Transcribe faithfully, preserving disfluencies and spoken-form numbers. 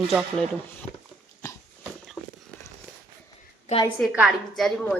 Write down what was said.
ચોકલેટો. Guys, એ કાળી બિચારી.